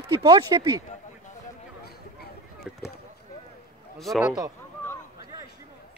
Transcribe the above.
Ty pojď, Štěpí. Jako. Pozor na to.